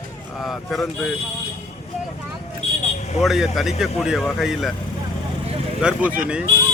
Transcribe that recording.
திறந்து கோடையை தணிக்கக்கூடிய வகையில் தர்பூசணி,